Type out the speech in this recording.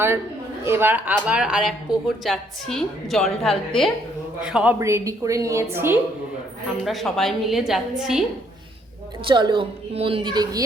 আর এবার আবার আর এক প্রহর যাচ্ছি জল ঢালতে, সব রেডি করে নিয়েছি, আমরা সবাই মিলে যাচ্ছি। চলো মন্দিরে গিয়ে।